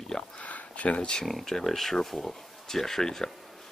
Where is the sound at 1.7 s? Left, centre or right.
Centre.